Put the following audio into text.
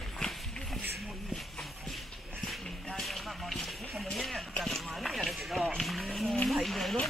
まあいろいろ。